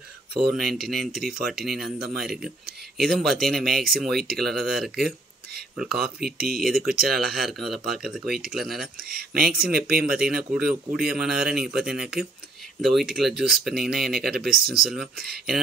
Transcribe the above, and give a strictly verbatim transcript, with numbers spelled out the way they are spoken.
Four ninety nine, three forty nine அந்த மாதிரி இருக்குது. இதுவும் பார்த்தீங்கன்னா மேக்ஸிமம் ஒயிட் கலராக தான் இருக்குது. ஒரு காஃபி, டீ எது குடிச்சாலும் அழகாக இருக்கும் அதில் பார்க்குறதுக்கு ஒயிட் கலர்னால. மேக்ஸிமம் எப்பயும் பார்த்தீங்கன்னா கூடிய கூடியமான வரை நீங்கள் பார்த்தீங்கன்னாக்கு இந்த white colour juice பண்ணிங்கன்னா என்னை கேட்டால் பெஸ்ட்டுன்னு சொல்லுவேன். ஏன்னா.